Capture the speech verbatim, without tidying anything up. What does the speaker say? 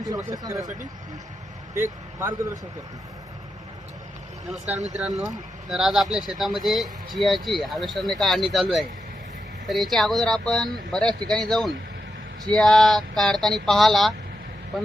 किंवा शेतकऱ्यासाठी एक मार्गदर्शन करतील. नमस्कार मित्रांनो, तर आज आपल्या शेतामध्ये चियाची हार्वेस्टरने काढणी चालू आहे. तर याच्या अगोदर आपण बऱ्याच ठिकाणी जाऊन चिया काढताना पाहिला, पण.